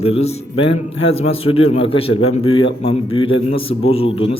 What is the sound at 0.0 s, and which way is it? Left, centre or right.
Speech, left.